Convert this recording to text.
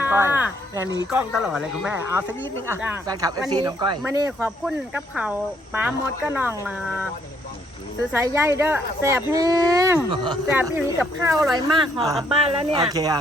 ก้อยเนี่ยหนีกล้องตลอดเลยคุณแม่เอาสักนิดนึงอ่ะ จ้ะ แฟนคลับ FC น้องก้อย มื่อนี้ขอบคุณกับเขาวป้าหมดก็น้อง สุสายใยเด้อแสบแห้งแสบอีหลีกับข้าวอร่อยมากห่อกลับบ้านแล้วเนี่ย โอเคอ่ะ.